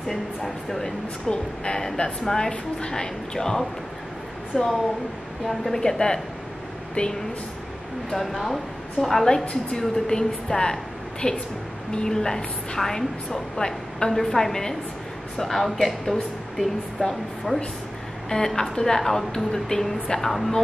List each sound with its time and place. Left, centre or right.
0.1 s a woman's voice: centre
1.3 s speech: left
2.2 s a woman's voice: centre
4.5 s a woman's voice: centre
5.8 s a woman's voice: centre
7.0 s speech: left
8.1 s a woman's voice: centre